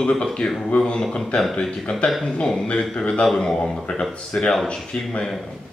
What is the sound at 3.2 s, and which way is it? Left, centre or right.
Speech, centre.